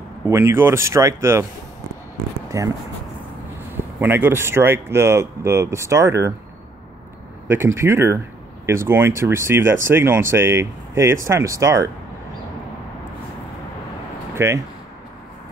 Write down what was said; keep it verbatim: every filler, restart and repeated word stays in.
When you go to strike the, damn it. When I go to strike the, the, the starter, the computer is going to receive that signal and say, hey, it's time to start. Okay?